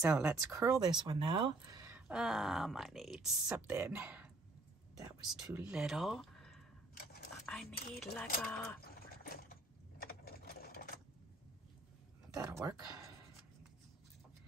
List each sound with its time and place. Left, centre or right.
0.0 s speech: centre
7.0 s a sound: left
7.5 s speech: centre
8.8 s duck: left
10.0 s sewing machine: left
12.4 s speech: centre